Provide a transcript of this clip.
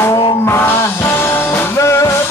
My hand. Love.